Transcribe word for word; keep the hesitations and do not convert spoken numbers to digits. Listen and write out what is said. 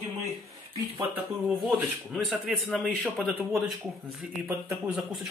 Мы пить под такую водочку. Ну и, соответственно, мы еще под эту водочку и под такую закусочку.